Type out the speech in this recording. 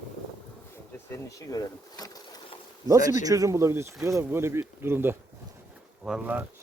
Önce senin işi görelim. Nasıl bir çözüm bulabiliriz Fikret abi böyle bir durumda? Vallahi.